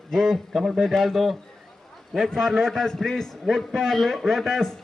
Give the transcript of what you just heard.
जी कमल भाई डाल दो। Vote for lotus please, vote for lotus.